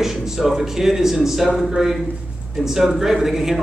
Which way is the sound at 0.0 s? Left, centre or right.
Centre.